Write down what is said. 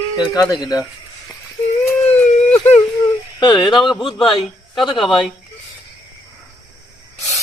এর কাঁদে কেডা? এটা আমাকে ভূত ভাই, কাঁদে কা ভাই?